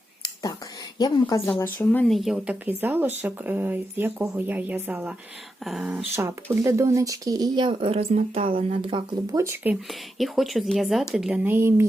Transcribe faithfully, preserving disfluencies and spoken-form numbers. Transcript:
Так, я вам казала, що в мене є отакий залишок, з якого я в'язала шапку для донечки, і я розмотала на два клубочки і хочу зв'язати для неї.